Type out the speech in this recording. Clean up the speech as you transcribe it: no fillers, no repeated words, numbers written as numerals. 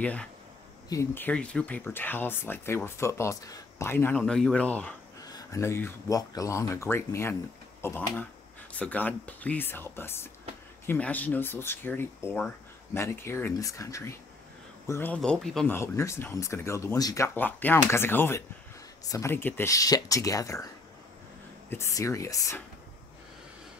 You didn't care. You threw paper towels like they were footballs. Biden, I don't know you at all. I know you walked along a great man, Obama. So God, please help us. Can you imagine no Social Security or Medicare in this country? Where are all the old people in the nursing homes going to go? The ones you got locked down because of COVID. Somebody get this shit together. It's serious.